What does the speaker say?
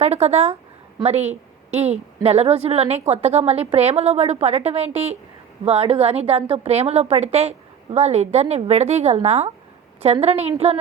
కదా, మరి ఈ నెల రోజుల్లోనే కొత్తగా మళ్ళీ ప్రేమలో వాడు పడటం ఏంటి? వాడు కానీ దాంతో ప్రేమలో పడితే వాళ్ళిద్దరిని విడదీయగలనా? చంద్రని ఇంట్లో.